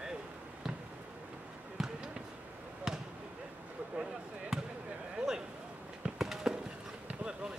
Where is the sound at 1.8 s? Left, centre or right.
Centre.